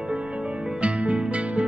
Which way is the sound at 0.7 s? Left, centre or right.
Right.